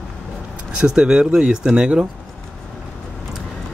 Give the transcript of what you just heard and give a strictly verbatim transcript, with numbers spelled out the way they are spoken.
Es este verde y este negro.